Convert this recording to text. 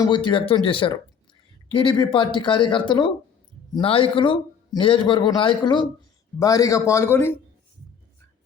సానుభూతి వ్యక్తం చేశారు. టీడీపీ పార్టీ కార్యకర్తలు, నాయకులు, నియోజకవర్గ నాయకులు భారీగా పాల్గొని.